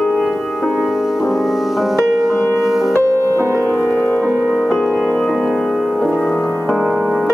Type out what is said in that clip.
(no speech)